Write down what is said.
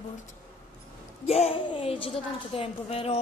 Porta. Yeah, c'è da tanto tempo però.